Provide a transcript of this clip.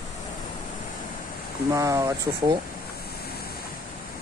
كما غتشوفوا.